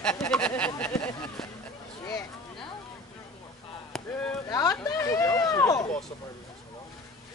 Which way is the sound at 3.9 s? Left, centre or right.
Centre.